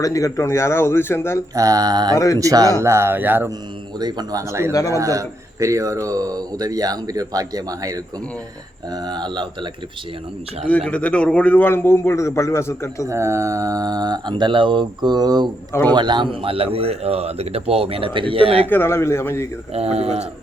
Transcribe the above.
உடைஞ்சு கட்டணும். யாராவது உதவி சேர்ந்தால் இன்ஷா அல்லாஹ் யாரும் உதவி பண்ணுவாங்களா இருந்தால் பெரிய ஒரு உதவியாகும், பெரிய ஒரு பாக்கியமாக இருக்கும். அல்லாஹ் தஆலா கிருபை செய்யணும் இன்ஷா இது கிட்டத்தட்ட 1 கோடி ரூபாயும் போகும் போல் இருக்கு பள்ளிவாசல் கட்டுறது. அந்த அளவுக்கு போகலாம் அல்லது அதுக்கிட்ட போவோம். ஏன்னா பெரிய எத்தனை ஏக்கர் அளவில் அமைஞ்சிருக்கிறது பள்ளிவாசல்?